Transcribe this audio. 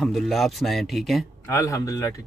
अल्हम्दुलिल्लाह, आप सुनाएं, ठीक हैं? अल्हम्दुलिल्लाह, ठीक।